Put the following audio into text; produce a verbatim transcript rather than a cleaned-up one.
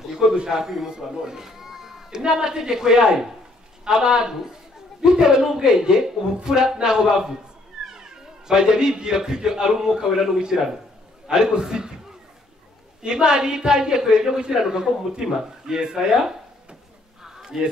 Niko dushaka uyu munsi wa none n'amategeko yayo. Abantu bitewe n'ubwenge, ubupfura n'aho bavutse, bajya bibwira ko ibyo ari Umwuka Wera no gukiranuka, ariko si byo. Imana iyo itangiye kureba ibyo gukiranuka ko mu mutima, Yesaya.